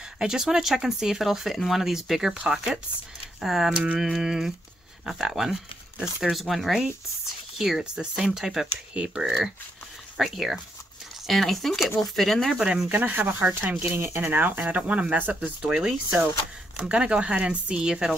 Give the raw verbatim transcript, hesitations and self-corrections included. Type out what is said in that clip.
I just wanna check and see if it'll fit in one of these bigger pockets. Um, not that one. This, there's one right here. It's the same type of paper right here. And I think it will fit in there, but I'm gonna have a hard time getting it in and out, and I don't wanna mess up this doily, so I'm gonna go ahead and see if it'll